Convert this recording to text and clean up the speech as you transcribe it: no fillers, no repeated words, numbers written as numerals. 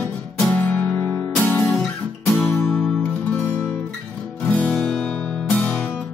(no speech)